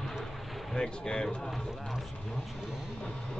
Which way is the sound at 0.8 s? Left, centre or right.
Left.